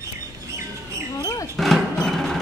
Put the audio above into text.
ଘର ଅଛି।